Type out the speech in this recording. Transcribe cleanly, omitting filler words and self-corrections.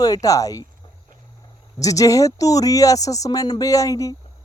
এটাই যে যেহেতু রিঅ্যাসেসমেন্ট বেআইনি,